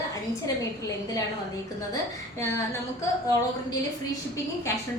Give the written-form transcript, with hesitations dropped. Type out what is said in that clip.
5.5 metre ലെങ്തിലാണ് വന്നിരിക്കുന്നത്. നമുക്ക് all over ഇന്ത്യയിൽ free shipping, cash on.